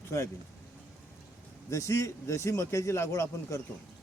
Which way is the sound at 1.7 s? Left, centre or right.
Left.